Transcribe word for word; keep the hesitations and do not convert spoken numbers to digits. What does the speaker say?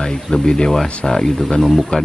Baik, lebih dewasa gitu kan, membuka.